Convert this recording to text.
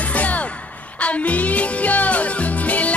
Amigo, tut mir.